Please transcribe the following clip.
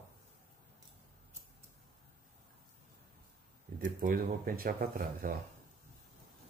E depois eu vou pentear para trás, ó.